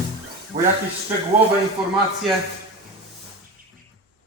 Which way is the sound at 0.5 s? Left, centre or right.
Right.